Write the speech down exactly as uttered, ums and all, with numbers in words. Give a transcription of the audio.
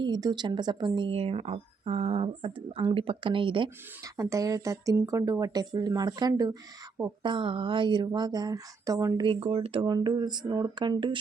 ಇದು ಚನ್ನಬಸಪ್ಪನಿಗೆ ಅದು ಅಂಗಡಿ ಪಕ್ಕನೇ ಇದೆ ಅಂತ ಹೇಳ್ತಾ ತಿನ್ಕೊಂಡು ಹೊಟ್ಟೆ ಫುಲ್ ಮಾಡ್ಕೊಂಡು ಹೋಗ್ತಾ ಇರುವಾಗ ತೊಗೊಂಡ್ವಿ. ಗೋಲ್ಡ್ ತೊಗೊಂಡು ನೋಡ್ಕೊಂಡು.